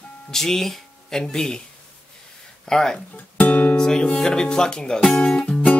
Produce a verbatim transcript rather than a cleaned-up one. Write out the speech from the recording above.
G, and B. Alright, so you're gonna be plucking those.